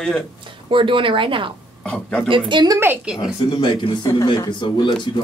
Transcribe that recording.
Yet? We're doing it right now. Oh, y'all doing it? It's in the making. It's in the making. It's in the making. So we'll let you know.